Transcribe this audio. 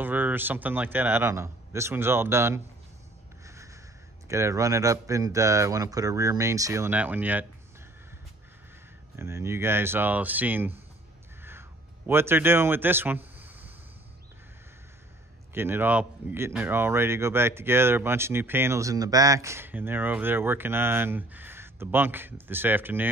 Or something like that. I don't know. This one's all done. Gotta run it up and I want to put a rear main seal in that one yet. And then you guys all seen what they're doing with this one. Getting it all ready to go back together. A bunch of new panels in the back, and they're over there working on the bunk this afternoon.